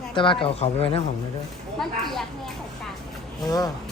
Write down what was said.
แต่ว่าเก่าเขาไปไว้ในห้องเลยเด้อ มันเปียกแม่ของตา เออ